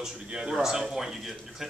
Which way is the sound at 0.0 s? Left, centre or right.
Centre.